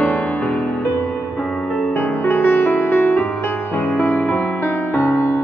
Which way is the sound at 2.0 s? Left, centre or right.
Left.